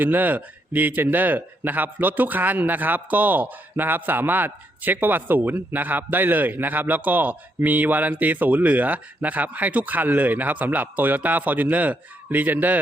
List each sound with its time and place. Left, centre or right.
0.0 s speech: right